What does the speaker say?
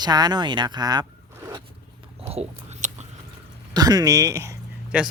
ช้าหน่อยนะครับ โอ้โห ต้นนี้จะ